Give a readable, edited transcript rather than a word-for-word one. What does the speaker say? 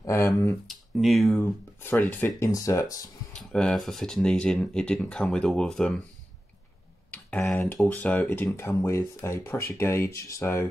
New threaded fit inserts for fitting these in. It didn't come with all of them. And also it didn't come with a pressure gauge, so